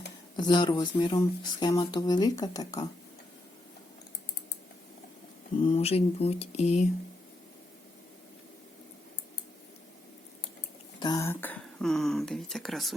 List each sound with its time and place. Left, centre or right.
0.3 s speech: centre
5.6 s speech: left
11.0 s speech: centre